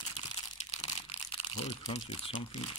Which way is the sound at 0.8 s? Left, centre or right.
Centre.